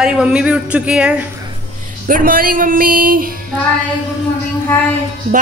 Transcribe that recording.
हमारी मम्मी भी उठ चुकी है। Good morning mummy. Bye, good morning, hi.